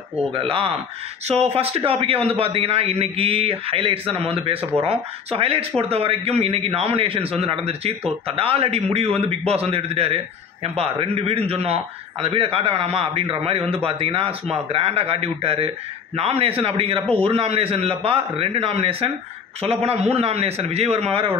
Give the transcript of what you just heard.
போகலாம். So first டாப்பிக்கே வந்து பார்த்தீங்கன்னா இன்னைக்கு ஹைலைட்ஸ் தான் நம்ம வந்து பேச போகிறோம். ஸோ ஹைலைட்ஸ் பொறுத்த வரைக்கும் இன்னைக்கு நாமினேஷன்ஸ் வந்து நடந்துருச்சு. தடாலடி முடிவு வந்து பிக் பாஸ் வந்து எடுத்துட்டாரு. ஏன்பா ரெண்டு வீடுன்னு சொன்னோம், அந்த வீடை காட்ட வேணாமா அப்படின்ற மாதிரி வந்து பார்த்தீங்கன்னா சும்மா கிராண்டாக காட்டி விட்டாரு. நாமினேஷன் அப்படிங்கிறப்ப ஒரு நாமினேஷன் இல்லைப்பா, ரெண்டு நாமினேஷன், சொல்லப்போனால் மூணு நாமினேஷன். விஜய் வர்மா வேறு.